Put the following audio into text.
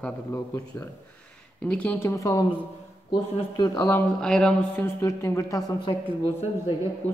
Qadrli o'quvchilar. Endi keyingi misolimiz kosinus 4 olamiz, ayiramiz sinus 4 teng 1 taqsim 8 bo'lsa, bizga.